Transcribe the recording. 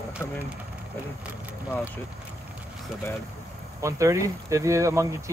I mean, I didn't demolish it so bad. 130, divvy it among your